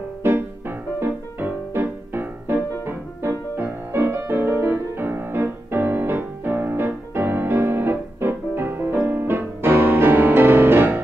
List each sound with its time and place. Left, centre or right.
0.2 s music: right